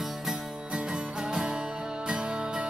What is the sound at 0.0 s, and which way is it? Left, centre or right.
Music, centre.